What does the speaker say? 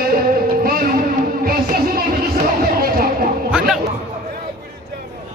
Malu ga sai su ba su hau kan mota. Haɗa.